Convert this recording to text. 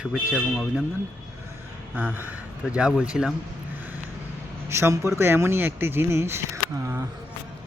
শুভেচ্ছা এবং অভিনন্দন। তো যা বলছিলাম, সম্পর্ক এমনই একটি জিনিস।